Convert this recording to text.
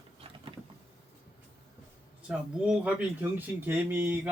자, 무오갑인 경신 개미가